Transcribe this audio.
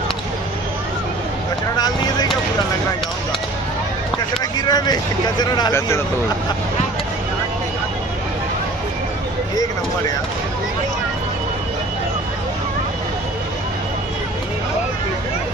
कचरा डाल दिए थे क्या? पूरा लग रहा है गाँव का कचरा गिर रहा है, कचरा डाल दिए। कचरा तो एक नंबर यार।